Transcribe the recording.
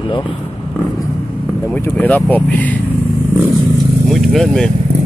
Não. É muito grande a Pop. Muito grande mesmo.